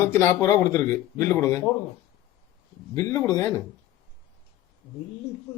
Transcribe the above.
140 ரூபா கொடுத்துருக்கு. பில்லு கொடுங்க. போடுங்க. பில்லு கொடுங்க. பில்லு இப்போ.